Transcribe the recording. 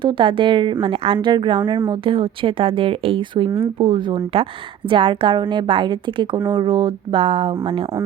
তাদের মানে আন্ডারগ্রাউন্ডের মধ্যে হচ্ছে তাদের এই সুইমিং পুল জোনটা, যার কারণে বাইরে থেকে কোনো রোদ বা মানে।